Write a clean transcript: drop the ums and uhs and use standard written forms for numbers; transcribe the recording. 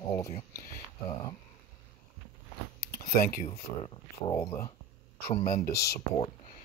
All of you. Thank you for all the tremendous support.